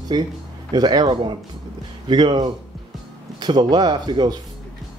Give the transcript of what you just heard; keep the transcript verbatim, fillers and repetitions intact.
See? There's an arrow going. If you go to the left, it goes.